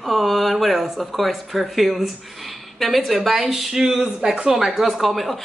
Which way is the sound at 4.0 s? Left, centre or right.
Right.